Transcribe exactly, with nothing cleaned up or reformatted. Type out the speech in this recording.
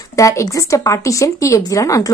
There exists a partition P epsilon.